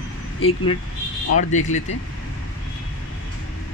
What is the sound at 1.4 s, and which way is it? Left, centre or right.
Speech, centre.